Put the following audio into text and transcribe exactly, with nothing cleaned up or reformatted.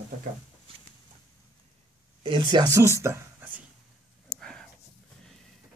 Atacar. Él se asusta, así.